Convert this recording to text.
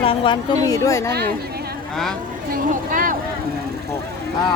รางวัลก็มีด้วยนะนี่ ฮะ 169 169